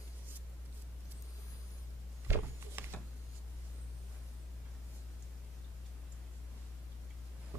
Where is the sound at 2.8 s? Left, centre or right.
Right.